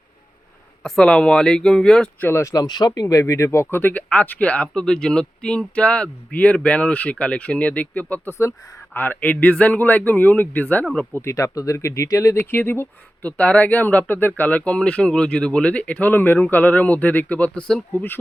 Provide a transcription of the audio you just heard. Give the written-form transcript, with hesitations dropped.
আসসালামু আলাইকুম ভিউয়ার্স, চলে আসলাম শপিং বাই ভিডিওর পক্ষ থেকে। আজকে আপনাদের জন্য তিনটা বিয়ের বেনারসি কালেকশন নিয়ে দেখতে পাচ্ছেন। আর এই ডিজাইনগুলো একদম ইউনিক ডিজাইন, আমরা প্রতিটা আপনাদেরকে ডিটেলে দেখিয়ে দিব। তো তার আগে আমরা আপনাদের কালার কম্বিনেশনগুলো যদি বলে দিই, এটা হলো মেরুন কালারের মধ্যে দেখতে পাচ্ছেন, খুবই।